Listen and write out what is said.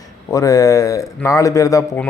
ஒரு 4 பேர் தான் போகணும்.